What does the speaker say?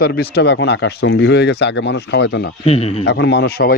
বীজটাও এখন আকাশচুম্বী হয়ে গেছে। আগে মানুষ খাওয়াইতো না, এখন মানুষ সবাই।